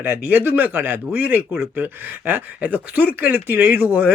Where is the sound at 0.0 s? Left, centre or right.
Right.